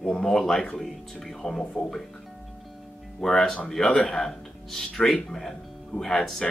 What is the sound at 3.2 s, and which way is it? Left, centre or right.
Speech, centre.